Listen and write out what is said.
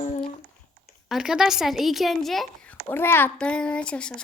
Arkadaşlar, ilk önce oraya atlamaya çalışacağız.